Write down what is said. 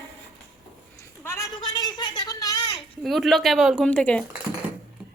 উঠলো কেবল ঘুম থেকে।